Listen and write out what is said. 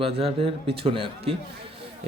বাজারের পিছনে আর কি।